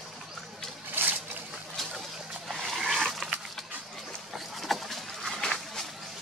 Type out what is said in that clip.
(no speech)